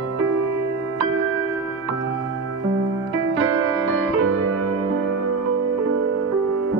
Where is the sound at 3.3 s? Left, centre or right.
Right.